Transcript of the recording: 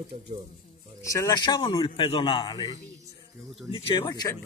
Se lasciavano il pedonale, diceva, certo.